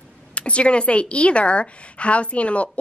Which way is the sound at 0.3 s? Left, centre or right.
Left.